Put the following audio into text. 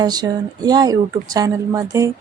Fashion या YouTube चॅनलमध्ये.